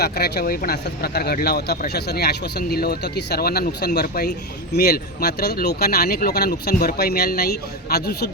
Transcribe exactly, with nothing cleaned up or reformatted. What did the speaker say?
अकराच्या वेळी पण असाच प्रकार घडला होता. प्रशासनाने आश्वासन दिलं होतं की सर्वांना नुकसान भरपाई मिळेल, मात्र लोकांना, अनेक लोकांना नुकसान भरपाई मिळाली नाही अजूनसुद्धा.